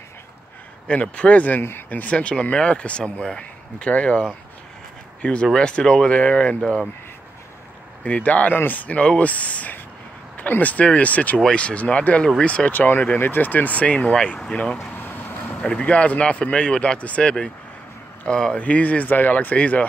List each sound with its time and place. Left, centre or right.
0.8 s speech: left
2.1 s speech: left
5.2 s speech: left
8.0 s speech: left
12.7 s speech: left
14.1 s speech: centre
14.9 s vehicle: left
15.5 s speech: left
18.6 s speech: left